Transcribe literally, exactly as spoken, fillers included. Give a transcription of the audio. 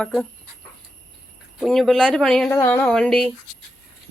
കുഞ്ഞു പിള്ളേർ പണിയേണ്ടതാണോ വണ്ടി?